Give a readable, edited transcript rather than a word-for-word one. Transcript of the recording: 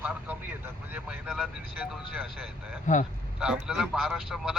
फार कमी येतात, म्हणजे महिन्याला 150-200 अशा येत आहे. तर आपल्याला महाराष्ट्र मला.